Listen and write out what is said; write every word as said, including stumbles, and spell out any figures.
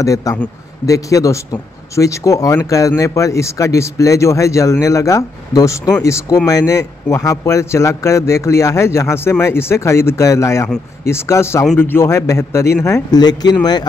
देता हूँ। देखिए दोस्तों, स्विच को ऑन करने पर इसका डिस्प्ले जो है जलने लगा। दोस्तों, इसको मैंने वहां पर चला कर देख लिया है जहां से मैं इसे ख़रीद कर लाया हूं। इसका साउंड जो है बेहतरीन है, लेकिन मैं।